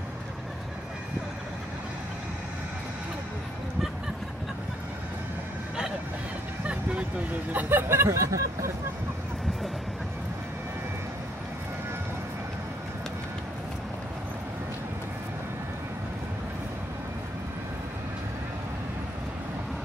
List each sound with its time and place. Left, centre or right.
6.6 s vehicle: centre
7.5 s a sound: right
8.1 s speech: right